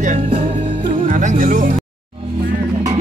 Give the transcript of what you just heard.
អាហ្នឹងជ្រលក់។